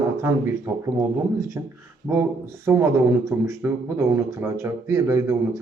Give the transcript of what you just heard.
Atan bir toplum olduğumuz için bu Soma'da unutulmuştu, bu da unutulacak, diğerleri de unutulacak.